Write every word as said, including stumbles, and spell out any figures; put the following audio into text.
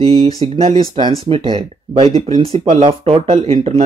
The signal is transmitted by the principle of total internal.